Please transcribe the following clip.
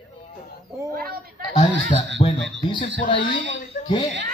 Ahí está. Bueno, dicen por ahí que